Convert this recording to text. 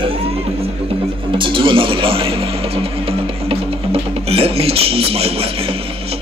To do another line, let me choose my weapon.